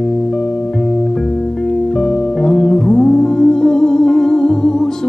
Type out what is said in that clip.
On ruusu.